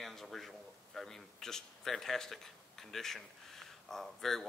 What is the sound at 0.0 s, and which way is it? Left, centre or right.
A man's voice, centre.